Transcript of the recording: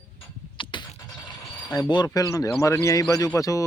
અહીં બોર ફેલ નથી. અમારે ત્યાં એ બાજુ પાછું.